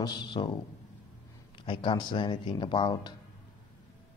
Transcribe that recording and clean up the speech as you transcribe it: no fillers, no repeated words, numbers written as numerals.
So I can't say anything about.